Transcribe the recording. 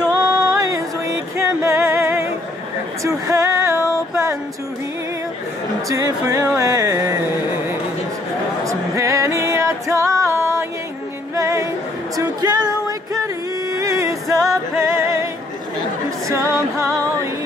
Noise we can make to help and to heal in different ways. So many are dying in vain. Together we could ease the pain. If somehow.